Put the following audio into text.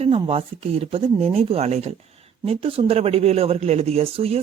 நாம் வாசிக்க இருப்பது நினைவு அலைகள். நித்து சுந்தரவடிவேலு அவர்கள் எழுதிய சுய